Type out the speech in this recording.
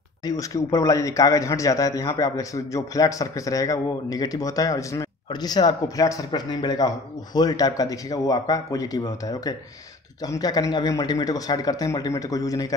यदि उसके ऊपर वाला यदि कागज़ हट जाता है तो यहाँ पे आप देख सकते हो जो फ्लैट सरफेस रहेगा वो निगेटिव होता है, और जिसे आपको फ्लैट सरफेस नहीं मिलेगा, होल टाइप का दिखेगा, वो आपका पॉजिटिव होता है। ओके, तो हम क्या करेंगे, अभी हम मल्टीमीटर को साइड करते हैं, मल्टीमीटर को यूज नहीं करेंगे।